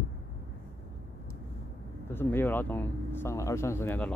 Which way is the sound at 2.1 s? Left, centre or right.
Centre.